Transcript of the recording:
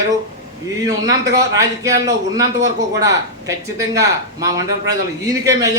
ఈయన ఉన్నంతగా రాజకీయాల్లో ఉన్నంత వరకు కూడా ఖచ్చితంగా మా మండల ప్రజలు ఈయనకే.